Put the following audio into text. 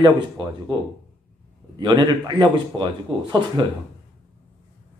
하고 싶어가지고, 연애를 빨리 하고 싶어가지고 서둘러요.